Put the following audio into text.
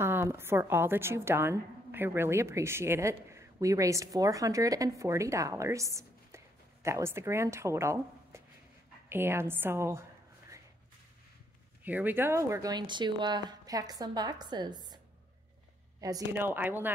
for all that you've done. I really appreciate it. We raised $440. That was the grand total. And so here we go. We're going to pack some boxes. As you know, I will not